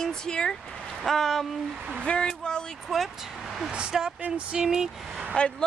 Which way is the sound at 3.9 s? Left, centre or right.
Centre.